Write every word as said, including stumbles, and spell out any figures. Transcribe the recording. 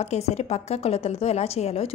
కేసరి పక్కా కొలతలతో ఎలా చేయాలో.